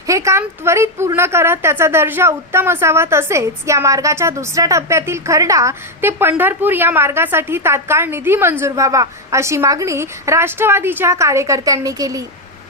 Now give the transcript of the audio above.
हे काम त्वरित पूर्ण करत त्याचा दर्जा उत्तम असावा. तसेच या मार्गाच्या दुसऱ्या टप्प्यातील खर्डा ते पंढरपूर या मार्गासाठी तात्काळ निधी मंजूर व्हावा, अशी मागणी राष्ट्रवादीच्या कार्यकर्त्यांनी केली.